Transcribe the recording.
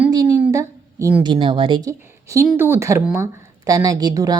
ಅಂದಿನಿಂದ ಇಂದಿನವರೆಗೆ ಹಿಂದೂ ಧರ್ಮ ತನಗೆದುರಾದ.